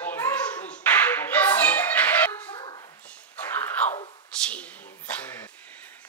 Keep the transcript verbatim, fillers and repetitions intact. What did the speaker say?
Wow, cheese.